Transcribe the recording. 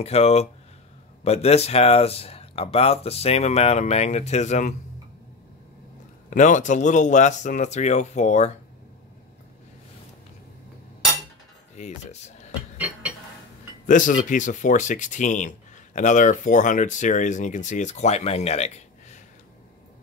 Co. But this has about the same amount of magnetism. No, it's a little less than the 304. Jesus. This is a piece of 416, another 400 series, and you can see it's quite magnetic.